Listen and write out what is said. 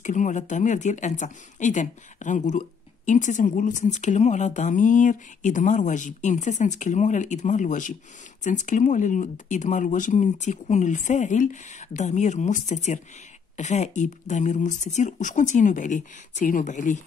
نتكلموا على الضمير ديال انت. إذا غنقولوا إمتى تنقولوا تنتكلموا على ضمير اضمار واجب؟ إمتى تنتكلموا على الاضمار الواجب؟ تنتكلموا على الاضمار الواجب من تيكون الفاعل ضمير مستتر غائب، ضمير مستتر. وشكون تينوب عليه؟ تينوب عليه.